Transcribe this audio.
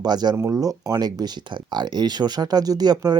বাজার মূল্য অনেক বেশি থাকে। আর এই শসাটা যদি আপনারা